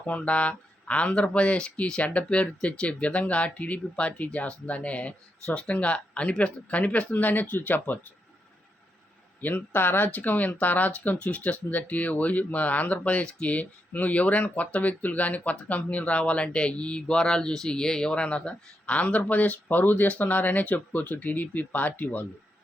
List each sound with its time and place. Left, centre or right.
0.0 s speech: left
9.4 s speech: left